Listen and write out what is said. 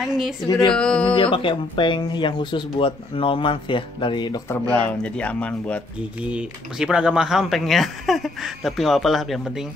Nangis, bro. Ini dia pakai empeng yang khusus buat 0 month ya dari Dr. Brown. Jadi aman buat gigi. Meskipun agak mahal empengnya, tapi nggak apa-apa lah, yang penting.